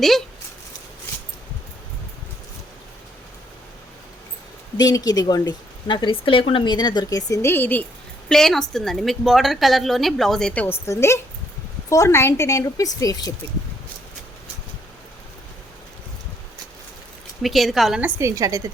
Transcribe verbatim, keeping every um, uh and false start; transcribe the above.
దీనికి ఇదిగోండి, నాకు రిస్క్ లేకుండా మీదనే దొరికేసింది. ఇది ప్లేన్ వస్తుందండి, మీకు బార్డర్ కలర్లోనే బ్లౌజ్ అయితే వస్తుంది. Four ninety nine rupees free shipping. మీకు ఏది కావాలన్నా స్క్రీన్ షాట్ అయితే.